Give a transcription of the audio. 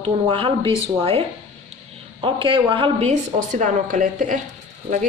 Waa hal piece waaye. Okay, waa hal piece oo sidaan oo kaleeto ah laga.